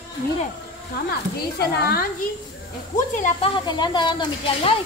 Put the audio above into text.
Mire, cama, ¿qué dice la Angie? Escuche la paja que le anda dando a mi tía Gladys.